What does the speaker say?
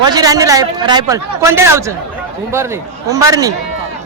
वजीर आणि रायफल कोणत्या गावचं? उंबरणी. उंबारणी.